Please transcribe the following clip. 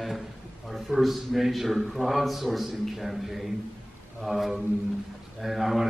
Our first major crowdsourcing campaign, and I want